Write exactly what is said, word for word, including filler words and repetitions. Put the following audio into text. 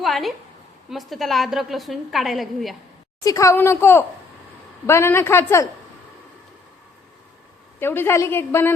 आणि मस्त त्याला अद्रक लसूण काढायला घेऊया. खाऊ नको, बनाना खा चल. तेवढी झाली की एक बनाना.